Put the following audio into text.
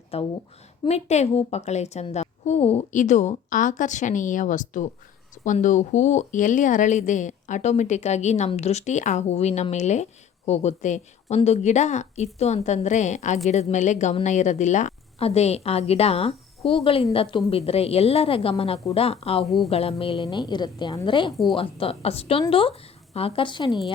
ಇರ್ತವು. ಮಿಟ್ಟೆ ಹೂ ಪಕಳೆ ಚಂದ. ಹೂವು ಇದು ಆಕರ್ಷಣೀಯ ವಸ್ತು. ಒಂದು ಹೂವು ಎಲ್ಲಿ ಅರಳಿದೆ, ಆಟೋಮೆಟಿಕ್ಕಾಗಿ ನಮ್ಮ ದೃಷ್ಟಿ ಆ ಹೂವಿನ ಮೇಲೆ ಹೋಗುತ್ತೆ. ಒಂದು ಗಿಡ ಇತ್ತು ಅಂತಂದರೆ ಆ ಗಿಡದ ಮೇಲೆ ಗಮನ ಇರೋದಿಲ್ಲ. ಅದೇ ಆ ಗಿಡ ಹೂಗಳಿಂದ ತುಂಬಿದರೆ ಎಲ್ಲರ ಗಮನ ಕೂಡ ಆ ಹೂಗಳ ಮೇಲೇ ಇರುತ್ತೆ. ಅಂದರೆ ಹೂ ಅಷ್ಟೊಂದು ಆಕರ್ಷಣೀಯ.